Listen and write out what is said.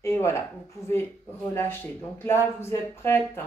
Et voilà, vous pouvez relâcher. Donc là, vous êtes prête.